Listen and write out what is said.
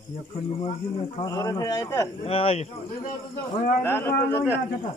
ये खनी मस्जिद में खा। आइए।